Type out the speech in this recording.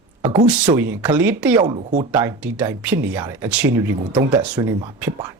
အခုဆိုရင်ကလေးတယောက်လိုဟိုတိုင်ဒီတိုင်ဖြစ်နေရတဲ့အခြေအနေတွေကိုသုံးသပ်ဆွေးနွေးမှာဖြစ်ပါတယ်။